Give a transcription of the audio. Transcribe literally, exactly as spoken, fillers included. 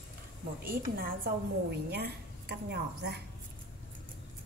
Một ít lá rau mùi nhá, cắt nhỏ ra.